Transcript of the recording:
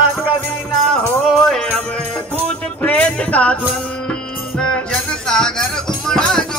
कभी ना होए अब भूत प्रेत का द्वंद। जन सागर उमड़ा जो।